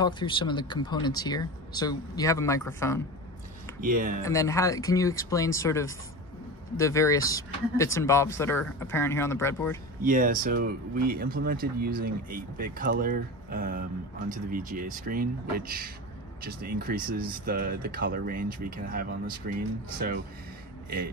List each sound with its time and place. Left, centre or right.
0.0 s speech: centre
3.8 s speech: right
4.2 s speech: centre
10.0 s speech: right